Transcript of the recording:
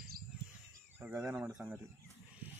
So అదేనమాట సంగతి.